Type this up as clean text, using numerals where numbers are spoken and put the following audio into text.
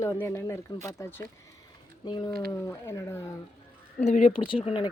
வந்து என்னென்ன இருக்குதுன்னு பார்த்தாச்சு. நீங்களும் என்னோடய இந்த வீடியோ பிடிச்சிருக்குன்னு நினைக்கிறேன்.